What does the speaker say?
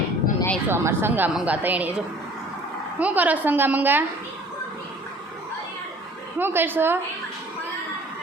અને અહીં જો અમારે સંગા મંગા તૈણી જો. શું કરો સંગા મંગા? શું કરશો?